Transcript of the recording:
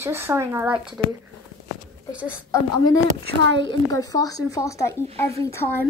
It's just something I like to do. It's just, I'm going to try and go faster and faster every time.